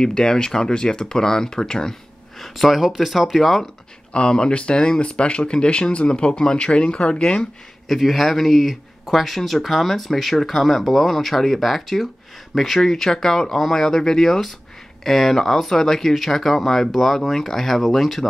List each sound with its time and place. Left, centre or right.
0.0 s speech: centre
2.3 s speech: centre
4.1 s speech: left
7.9 s speech: centre